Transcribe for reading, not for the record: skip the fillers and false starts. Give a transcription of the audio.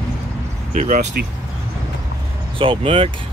Bit rusty. It's old Merc.